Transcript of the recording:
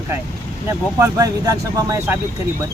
શકાય અને ગોપાલભાઈ વિધાનસભામાં એ સાબિત કરી બતાવ્યું.